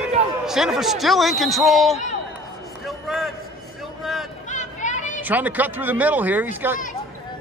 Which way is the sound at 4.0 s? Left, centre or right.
Centre.